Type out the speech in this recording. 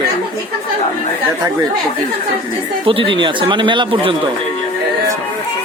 এটা থাকবে প্রতিদিন। প্রতিদিনই আছে, মানে মেলা পর্যন্ত।